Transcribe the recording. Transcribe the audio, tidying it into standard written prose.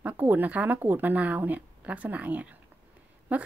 มะกรูดนะคะมะกรูดมะนาวเนี่ยลักษณะเงี้ย มะ